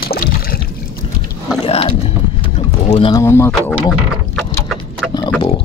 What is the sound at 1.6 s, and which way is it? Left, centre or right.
Boat, left.